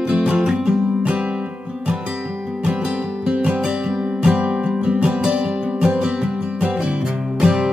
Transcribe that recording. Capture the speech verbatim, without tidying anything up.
(no speech)